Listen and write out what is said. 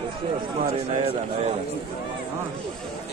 Mari na jedan, na jedan.